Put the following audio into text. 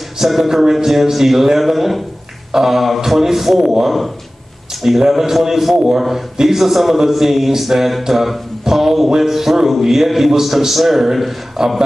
2 Corinthians 11:24. 11:24. These are some of the things that Paul went through, yet he was concerned about.